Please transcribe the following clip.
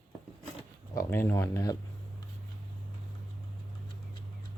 ออกแน่นอนนะครับ